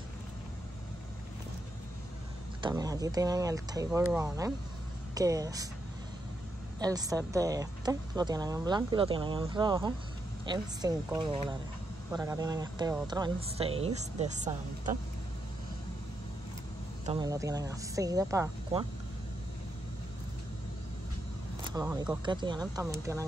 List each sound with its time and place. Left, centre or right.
2.6 s speech: centre
6.8 s speech: centre
17.0 s speech: centre
21.6 s speech: centre